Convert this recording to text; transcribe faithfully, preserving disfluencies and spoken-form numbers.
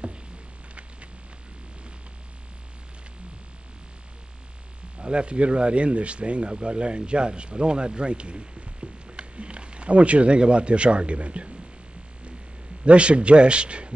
I'll have to get right in this thing. I've got laryngitis, but on that drinking, I want you to think about this argument. They suggest